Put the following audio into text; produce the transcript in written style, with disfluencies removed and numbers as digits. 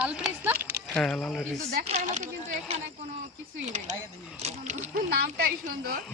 লাল bridge না? হ্যাঁ, লাল bridge. কিন্তু দেখার মতো কিন্তু এখানে কোনো কিছুই নেই, নামটাই সুন্দর।